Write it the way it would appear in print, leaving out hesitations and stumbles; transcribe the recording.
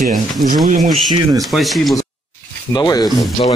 Живые мужчины, спасибо. Давай.